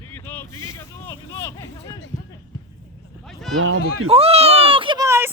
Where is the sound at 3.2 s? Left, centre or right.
Centre.